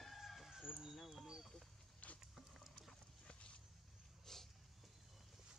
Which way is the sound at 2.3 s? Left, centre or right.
Centre.